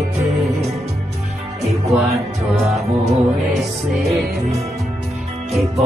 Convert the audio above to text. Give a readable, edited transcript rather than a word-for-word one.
Te e quanto amore sete che.